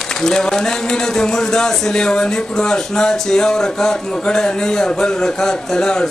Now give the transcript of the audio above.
لیونۍ مینې دې موږ داسې لیوني کړو اشنا، چې یو رکعت مو کړی نه یا بل رکعت ته لاړ.